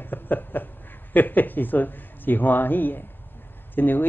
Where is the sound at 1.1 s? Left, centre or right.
Left.